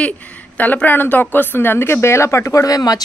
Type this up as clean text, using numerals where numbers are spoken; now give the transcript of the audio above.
తల ప్రాణం తొక్కొస్తుంది, అందుకే బేలా పట్టుకోవడమే.